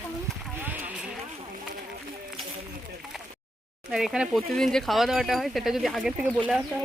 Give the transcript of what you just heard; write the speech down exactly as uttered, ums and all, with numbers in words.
আর এখানে প্রতিদিন যে খাওয়া দাওয়াটা হয় সেটা যদি আগে থেকে বলে আসা।